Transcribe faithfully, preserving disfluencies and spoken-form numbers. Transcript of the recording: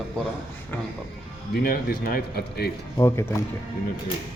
போகிறோம், வாங்க பார்ப்போம். Dinner this night at eight. Okay, thank you. Dinner eight.